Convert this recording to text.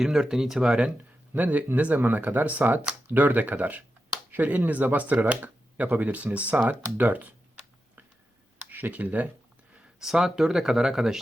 24'ten itibaren ne zamana kadar? Saat 4'e kadar. Şöyle elinizle bastırarak yapabilirsiniz. Saat 4. Şu şekilde. Saat 4'e kadar arkadaşlar.